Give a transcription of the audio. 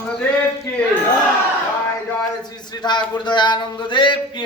দেব কি জয়, জয় শ্রী শ্রী ঠাকুর দয়ানন্দ দেব কি।